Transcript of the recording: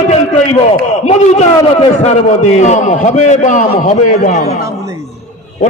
চৈব মধুতাবতে সর্বদেব। হবে বাম, হবে বাম।